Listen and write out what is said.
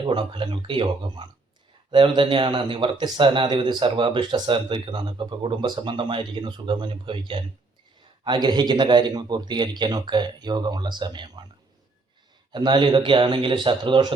ഗുണഫലങ്ങൾക്ക് യോഗമാണ്. അതേപോലെ തന്നെയാണ് നിവർത്തി സ്ഥാനാധിപതി സർവാഭീഷ്ട സ്ഥാനത്ത് നിൽക്കുന്നതാണ്. ഇപ്പോൾ കുടുംബ സംബന്ധമായിരിക്കുന്ന സുഖം അനുഭവിക്കാനും ആഗ്രഹിക്കുന്ന കാര്യങ്ങൾ പൂർത്തീകരിക്കാനും ഒക്കെ യോഗമുള്ള സമയമാണ്. എന്നാൽ ഇതൊക്കെയാണെങ്കിലും ശത്രുദോഷം.